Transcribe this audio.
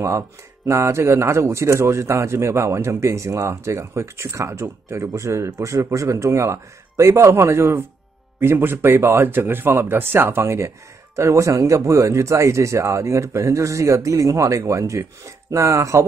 了啊。那这个拿着武器的时候，就当然就没有办法完成变形了啊，这个会去卡住，这个就不是很重要了。背包的话呢，就已经不是背包，整个是放到比较下方一点。但是我想应该不会有人去在意这些啊，应该是本身就是一个低龄化的一个玩具。那好。